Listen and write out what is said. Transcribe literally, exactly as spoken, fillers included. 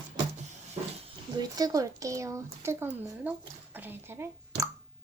물 뜨고 올게요. 뜨거운 물로 그레이드를.